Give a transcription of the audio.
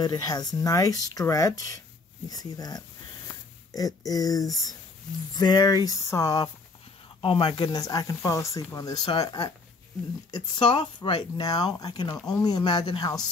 It has nice stretch. You see that? It is very soft. Oh my goodness, I can fall asleep on this. So it's soft right now. I can only imagine how